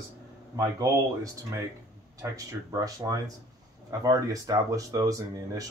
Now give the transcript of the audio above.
My goal is to make textured brush lines. I've already established those in the initial.